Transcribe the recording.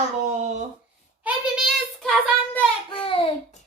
Bravo. Hepimiz kazandık.